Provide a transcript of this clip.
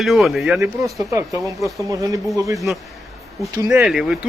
Мільйони. Я не просто так, то вам просто може не було видно у тунелі. Ви тут.